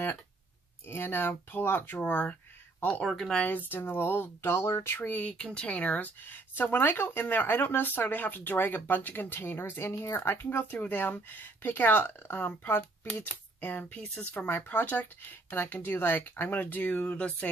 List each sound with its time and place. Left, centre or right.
0.8 s speech: left
3.0 s speech: centre
3.3 s speech: left
5.0 s speech: left
5.4 s speech: left